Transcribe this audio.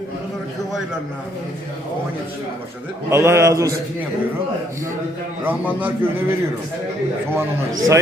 Ondan sonra köy hayırlarına soğan yetiştirmeye başladık. Allah razı olsun. Üretim yapıyorum. Rahmanlar köyüne veriyorum. Soğanımı.